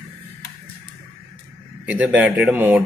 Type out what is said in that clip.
ഇത് ബാറ്ററിയുടെ.